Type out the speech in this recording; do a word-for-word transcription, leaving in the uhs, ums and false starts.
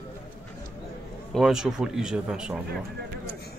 ونشوفوا الإجابة إن شاء الله.